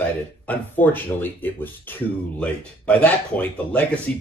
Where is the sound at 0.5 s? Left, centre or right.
Centre.